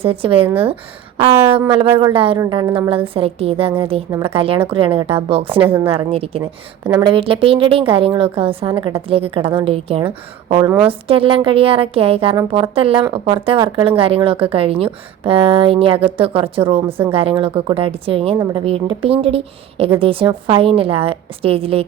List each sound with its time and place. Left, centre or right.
0.0 s a woman's voice: right
6.4 s a woman's voice: centre
7.1 s a woman's voice: right